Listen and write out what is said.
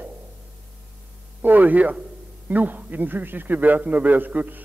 Både her, nu i den fysiske verden og være skyts.